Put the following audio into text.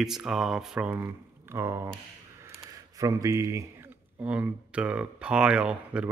Are from the on the pile that